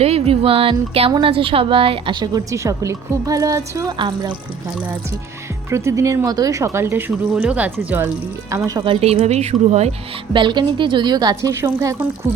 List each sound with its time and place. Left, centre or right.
0.0 s speech: right
5.7 s speech: centre